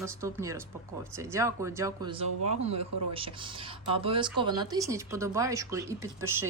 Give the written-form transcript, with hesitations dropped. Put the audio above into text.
Наступній розпаковці. Дякую, дякую за увагу, мої хороші. Обов'язково натисніть вподобаєчку і підпишіться.